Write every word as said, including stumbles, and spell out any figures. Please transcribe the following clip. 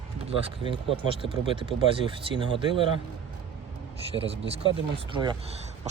Будь ласка, V I N-код можете пробити по базі офіційного дилера. Ще раз близька демонструю.